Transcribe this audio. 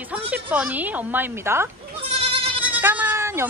30번이 엄마입니다. 까만.